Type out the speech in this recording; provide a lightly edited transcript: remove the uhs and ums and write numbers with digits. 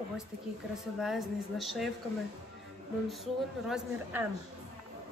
Ось такий красивезний з нашивками. Монсун, розмір М.